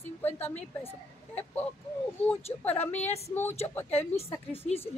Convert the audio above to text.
50,000 pesos. Es poco o mucho, para mí es mucho porque es mi sacrificio.